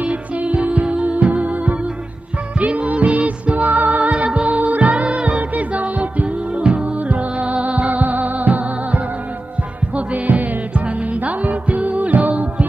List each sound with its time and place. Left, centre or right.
0.0 s music: right